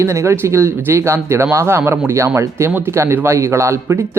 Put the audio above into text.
இந்த நிகழ்ச்சியில் விஜயகாந்த் திடமாக அமர முடியாமல் தேமுதிக நிர்வாகிகளால் பிடித்து